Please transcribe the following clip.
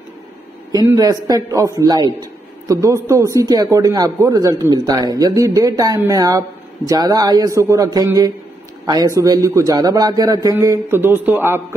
In respect of light, तो दोस्तों उसी के अकॉर्डिंग आपको रिजल्ट मिलता है। यदि डे टाइम में आप ज्यादा ISO को रखेंगे, ISO value को ज्यादा बढ़ा के रखेंगे, तो दोस्तों आपका